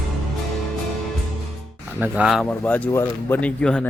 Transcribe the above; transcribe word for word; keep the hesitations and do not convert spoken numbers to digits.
અને આ અમારા બાજુવાળા બની ગયો છે ને.